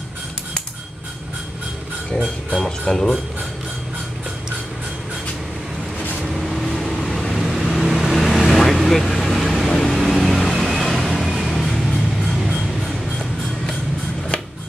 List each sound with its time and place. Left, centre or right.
2.1 s speech: centre
2.9 s speech: centre
6.2 s vehicle: centre
11.1 s music: centre
11.6 s music: centre